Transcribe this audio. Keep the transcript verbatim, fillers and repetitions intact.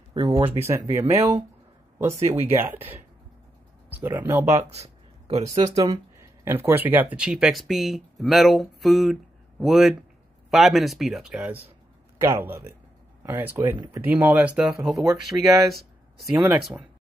Rewards be sent via mail. Let's see what we got. Let's go to our mailbox, go to system. And of course, we got the cheap X P, the metal, food, wood, five minute speed ups, guys. Gotta love it. All right, let's go ahead and redeem all that stuff. I hope it works for you guys. See you on the next one.